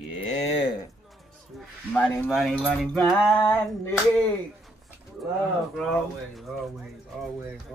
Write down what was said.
Yeah. Money, money, money, money. Love, bro. Always, always, always.